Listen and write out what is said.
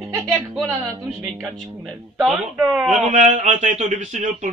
Jak ona na tu žvejkačku, ne? Nebo ne, ale to je to, kdyby si měl plný.